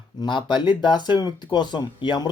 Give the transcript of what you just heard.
నా తల్లి దాస్య విముక్తి కోసం ఈ అమృత.